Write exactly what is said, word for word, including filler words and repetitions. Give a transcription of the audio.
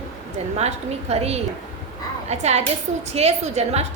જન્માષ્ટમી ખરી. અચ્છા, આજે શું છે? શું જન્માષ્ટમી?